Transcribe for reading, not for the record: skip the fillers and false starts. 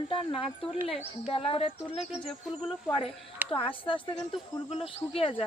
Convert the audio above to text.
ফুলটা না তুললে, বেলা করে তুললে কিন্তু যে ফুলগুলো পড়ে তো আস্তে আস্তে কিন্তু ফুলগুলো শুকিয়ে যায়।